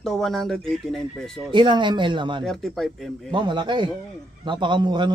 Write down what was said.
Ito, 189 pesos. Ilang ml naman? 35 ml. Ba, malaki. Oo. Napakamura.